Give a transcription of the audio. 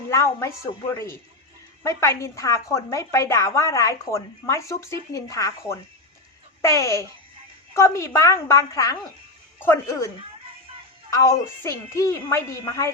เหล้าไม่สูบบุหรี่ ไม่ไปนินทาคนไม่ไปด่าว่าร้ายคน ไม่ซุบซิบนินทาคน แต่ ก็มีบ้างบางครั้งคนอื่น เอาสิ่งที่ไม่ดีมาให้